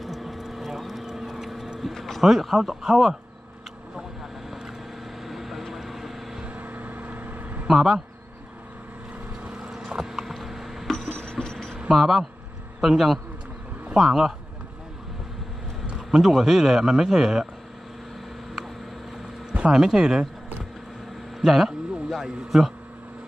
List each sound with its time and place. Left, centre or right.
0.0 s vehicle: centre
1.8 s speech: centre
2.2 s a man's voice: centre
3.9 s vehicle: centre
6.4 s vehicle: right
7.7 s a man's voice: centre
9.6 s a sound: centre
10.9 s a sound: centre
11.9 s a man's voice: centre
16.1 s a man's voice: centre
19.7 s speech: centre
21.4 s a sound: centre
22.4 s a man's voice: centre